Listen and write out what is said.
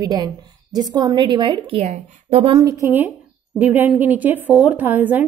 Dividend जिसको हमने divide किया है। तो अब हम लिखेंगे डिविडेंड के नीचे 4,000।